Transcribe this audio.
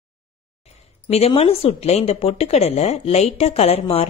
மிதமான சூட்டில் இந்த பொட்டுக்கடலை லைட்டாக கலர் மாறின.